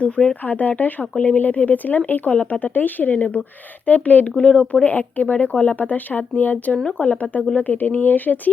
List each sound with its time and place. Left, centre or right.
0.0 s speech: centre
0.4 s speech: left
2.3 s speech: left
2.6 s speech: left